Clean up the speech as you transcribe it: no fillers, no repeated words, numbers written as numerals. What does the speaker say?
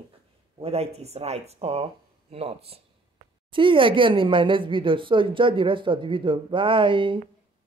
Whether it is right or not. See you again in my next video. So enjoy the rest of the video. Bye.